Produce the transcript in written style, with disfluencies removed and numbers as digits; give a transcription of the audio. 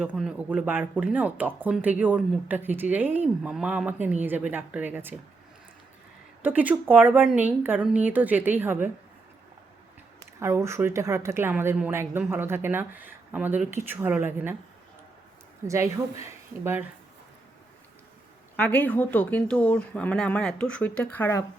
যখন ওগুলো বার করি না, তখন থেকে ওর মুখটা খিচে যায়, এই মামা আমাকে নিয়ে যাবে ডাক্তারের কাছে। তো কিছু করবার নেই, কারণ নিয়ে তো যেতেই হবে। আর ওর শরীরটা খারাপ থাকলে আমাদের মন একদম ভালো থাকে না, আমাদেরও কিচ্ছু ভালো লাগে না। যাই হোক, এবার আগেই হতো, কিন্তু ওর মানে আমার এত শরীরটা খারাপ।